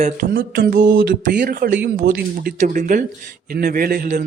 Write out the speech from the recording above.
99 பெயர்களையும் ஓதி முடித்து விடுங்கள். என்ன வேலைகள்.